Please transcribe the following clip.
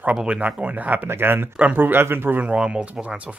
probably not going to happen again. I've been proven wrong multiple times before.